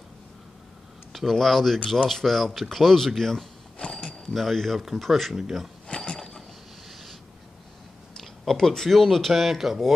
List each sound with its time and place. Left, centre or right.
1.1 s speech: centre
3.8 s a sound: left
4.3 s speech: centre
5.9 s mechanisms: centre
6.9 s a sound: centre
8.2 s speech: centre